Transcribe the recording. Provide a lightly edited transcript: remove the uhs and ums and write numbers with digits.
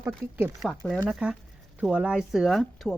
ป้ากิ๊กเก็บฝักแล้วนะคะ ถั่วลายเสือถั่ว